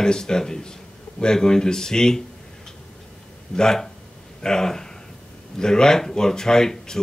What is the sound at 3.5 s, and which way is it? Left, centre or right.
Speech, centre.